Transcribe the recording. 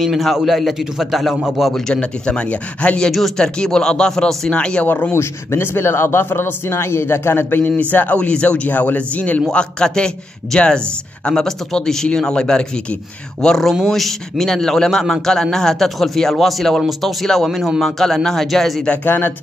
من هؤلاء التي تفتح لهم أبواب الجنة الثمانية. هل يجوز تركيب الأظافر الصناعية والرموش؟ بالنسبة للأظافر الاصطناعية إذا كانت بين النساء أو لزوجها وللزينة المؤقتة جاز، أما بس تتوضي شيلين الله يبارك فيكي. والرموش من العلماء من قال أنها تدخل في الواصلة والمستوصلة، ومنهم من قال أنها جائز إذا كانت.